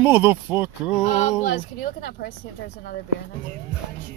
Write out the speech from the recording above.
Motherfucker. Blez, can you look in that purse, see if there's another beer in there?